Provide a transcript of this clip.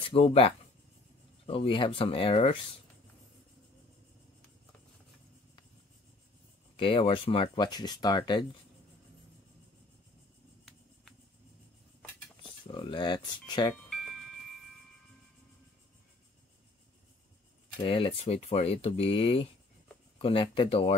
Let's go back. So we have some errors. Okay, our smartwatch restarted. So let's check. Okay, let's wait for it to be connected to our